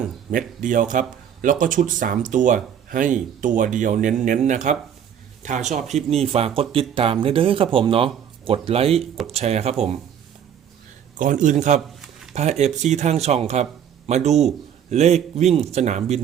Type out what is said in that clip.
เม็ดเดียวครับ แล้วก็ชุด 3 ตัวให้ตัวเดียวเน้นๆนะครับ ถ้าชอบคลิปนี้ฝากกดติดตามเด้อครับผมเนาะกดไลค์กดแชร์ครับผม ก่อนอื่นครับพา FC ทางช่องครับ มาดูเลขวิ่งสนามบิน